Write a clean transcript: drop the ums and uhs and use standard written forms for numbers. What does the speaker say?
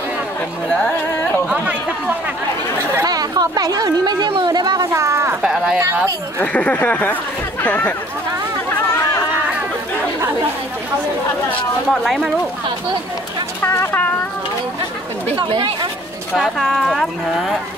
เต็มมือแล้ว แปะขอแปะที่อื่นที่ไม่ใช่มือได้ป่ะคชา แปะอะไรอะครับ บอดไลท์มาลูก ค่ะค่ะ เป็นเด็กเลย ครับขอบคุณฮะ